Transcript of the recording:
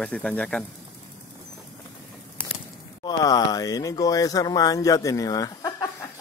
Pasti tanjakan. Wah, ini goeser manjat ini mah.